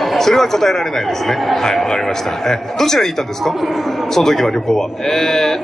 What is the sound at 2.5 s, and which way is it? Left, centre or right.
Speech, centre.